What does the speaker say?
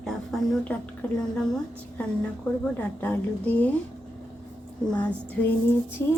লাফানো টাটকা নোনা মাছ রান্না করব ডাঁটা আলু দিয়ে। মাছ ধুয়ে নিয়েছি।